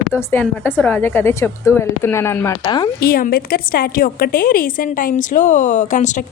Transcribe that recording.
గుర్తొస్తాయి అనమాట. సో రాజాకి అదే చెప్తూ వెళ్తున్నాను అనమాట. ఈ అంబేద్కర్ స్టాట్యూ ఒక్కటే రీసెంట్ టైమ్స్లో కన్స్ట్రక్ట్.